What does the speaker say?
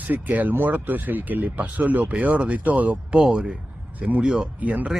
Que al muerto es el que le pasó lo peor de todo, pobre, se murió, y en